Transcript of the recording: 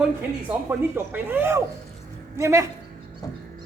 คนเข็นอีกสองคนที่จบไปแล้ว เนี่ยไหม